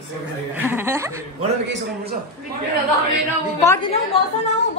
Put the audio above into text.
भन न, केही सघाउनुपर्छ? पर्दैन हौ, बस न हौ।